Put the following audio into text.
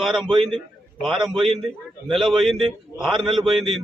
వారం పోయింది, వారం పోయింది, నెల పోయింది, 6 నెలలు పోయింది.